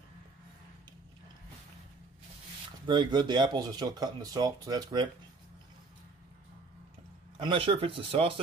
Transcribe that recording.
Very good. The apples are still cutting the salt, so that's great. I'm not sure if it's the sauce.